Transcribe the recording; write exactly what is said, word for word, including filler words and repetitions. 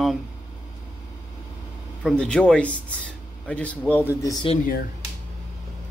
From the joists. I just welded this in here.